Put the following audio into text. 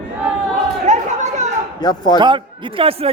Yap faul. Git karşısına.